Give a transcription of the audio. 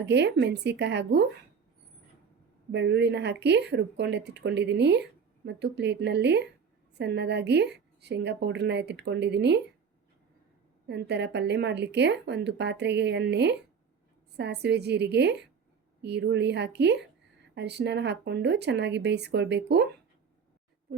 ಹಾಗೆ ಮೆಣಸಿನ್ಕಾಯಿ ಹಾಗೂ ಬೆಳ್ಳುಳ್ಳಿನ ಹಾಕಿ ರುಬ್ಕೊಂಡು ಎತ್ತಿಟ್ಕೊಂಡಿದ್ದೀನಿ. ಮತ್ತು ಪ್ಲೇಟ್ನಲ್ಲಿ ಸಣ್ಣದಾಗಿ ಶೇಂಗಾ ಪೌಡ್ರನ್ನ ಎತ್ತಿಟ್ಕೊಂಡಿದ್ದೀನಿ. ನಂತರ ಪಲ್ಯ ಮಾಡಲಿಕ್ಕೆ ಒಂದು ಪಾತ್ರೆಗೆ ಎಣ್ಣೆ, ಸಾಸಿವೆ, ಜೀರಿಗೆ, ಈರುಳ್ಳಿ ಹಾಕಿ ಅರಿಶಿನ ಹಾಕ್ಕೊಂಡು ಚೆನ್ನಾಗಿ ಬೇಯಿಸ್ಕೊಳ್ಬೇಕು.